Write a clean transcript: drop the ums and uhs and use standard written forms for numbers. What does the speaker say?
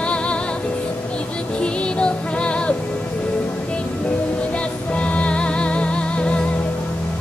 水木の葉を送ってください。